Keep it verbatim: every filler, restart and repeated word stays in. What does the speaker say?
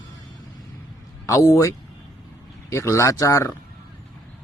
આવું હોય એક લાચાર.